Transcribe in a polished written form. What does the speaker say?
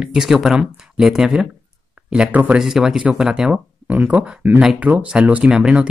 किसके ऊपर हम लेते हैं फिर इलेक्ट्रोफोरेसिस के बाद किसके ऊपर लाते हैं वो उनको, नाइट्रोसेलुलोज की मेम्ब्रेन होती।